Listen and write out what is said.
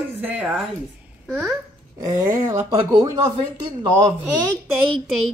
Reais. Hã? É, ela pagou 1,99. Eita, eita, eita.